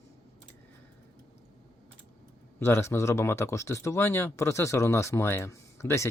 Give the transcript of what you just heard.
Зараз ми зробимо також тестування. Процесор у нас має 10.